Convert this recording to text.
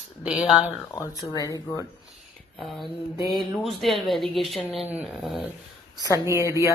They are also very good, and they lose their variegation in sunny area.